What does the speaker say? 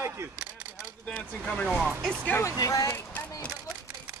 Thank you. Nancy, how's the dancing coming along? It's going great. I mean, but look at these.